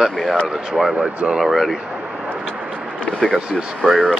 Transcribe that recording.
Let me out of the Twilight Zone already. I think I see a sprayer up.